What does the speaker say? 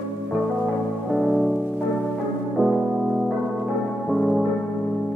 (no speech)